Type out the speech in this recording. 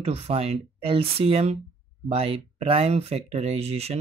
To find LCM by prime factorization.